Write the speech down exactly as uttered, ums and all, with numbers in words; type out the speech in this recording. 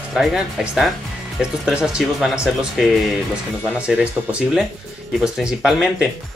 Traigan, ahí están. Estos tres archivos van a ser los que, los que nos van a hacer esto posible. Y pues principalmente.